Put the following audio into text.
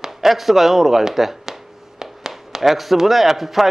X가 0으로 갈 때 x분의 f'